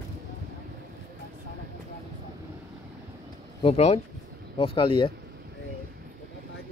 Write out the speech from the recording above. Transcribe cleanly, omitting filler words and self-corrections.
Vamos pra onde? Vamos ficar ali, é?